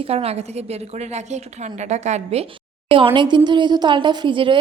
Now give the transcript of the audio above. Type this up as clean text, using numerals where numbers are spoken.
কারণ আগে থেকে বের করে রাখি, একটু ঠান্ডাটা কাটবে। অনেক দিন ধরে তো তালটা ফ্রিজে রয়ে।